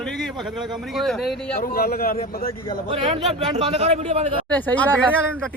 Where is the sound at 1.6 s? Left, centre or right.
Left.